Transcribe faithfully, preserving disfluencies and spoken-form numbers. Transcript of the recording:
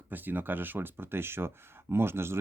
Постійно каже Шольц про те, що можна ж.